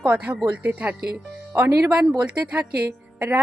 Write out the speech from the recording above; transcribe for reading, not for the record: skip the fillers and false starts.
কথা বলতে থাকে। অনির্বাণ বলতে থাকে,